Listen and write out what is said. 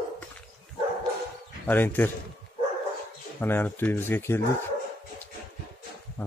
Orientir. Mana yana bitta uyimizga keldik.